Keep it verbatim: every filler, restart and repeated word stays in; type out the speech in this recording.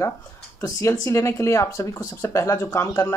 तो C L C लेने के लिए आप सभी को सबसे पहला जो काम करना